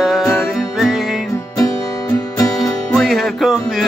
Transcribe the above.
In vain. We have come.